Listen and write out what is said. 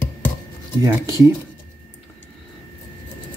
E aqui.